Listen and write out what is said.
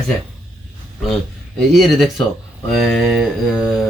আচ্ছা, ইয়ে রে দেখছো?